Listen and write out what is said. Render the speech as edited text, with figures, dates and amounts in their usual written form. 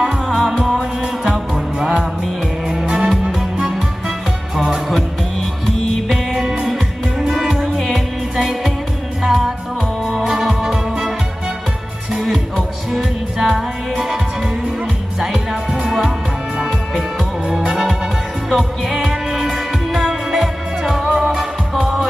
มนเจ้าบ่นว่าเหม็น กอดคนดีขี่เบนเนื้อเย็นใจเต้นตาโต ชื่นอกชื่นใจ ชื่นใจละผัวใหม่ละเป็นโก ตกเย็น นั่งเบนโจ โก